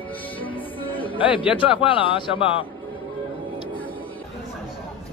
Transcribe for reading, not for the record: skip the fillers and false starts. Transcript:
哎，别拽坏了啊，小宝。